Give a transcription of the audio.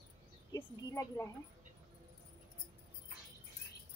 Case गीला गीला है।